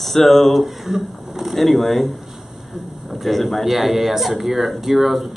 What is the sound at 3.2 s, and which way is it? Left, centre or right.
Speech, centre.